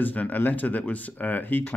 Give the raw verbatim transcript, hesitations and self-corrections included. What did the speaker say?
A letter that was, uh, he claimed.